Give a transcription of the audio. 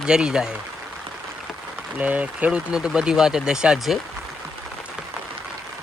જરી જાય. એટલે ખેડૂતને તો બધી વાતે દશા જ છે.